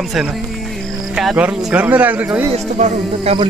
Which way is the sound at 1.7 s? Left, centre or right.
Right.